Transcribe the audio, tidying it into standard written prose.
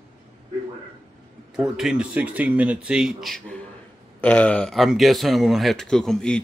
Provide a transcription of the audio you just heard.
14 to 16 minutes each. I'm guessing I'm going to have to cook them each.